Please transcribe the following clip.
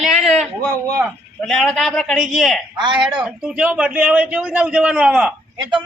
લે ને. ઉવા ઉવા. તો લે હવે તો આપણે કરી જઈએ. હા, હેડો. અને તું જેવો બદલી આવે કેવું રીતના ઉજવવાનું આવે? એ તો.